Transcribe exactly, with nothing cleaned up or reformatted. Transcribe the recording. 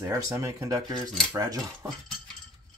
They are semiconductors and they're fragile.